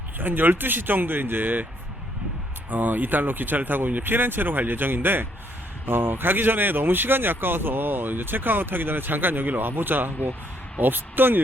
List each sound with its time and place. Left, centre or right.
0.2 s speech: right
2.6 s speech: right